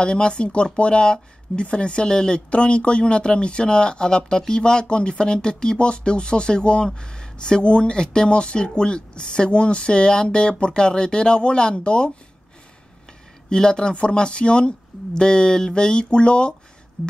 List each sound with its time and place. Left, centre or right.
0.0 s speech: left
13.5 s speech: left
17.0 s a sound: centre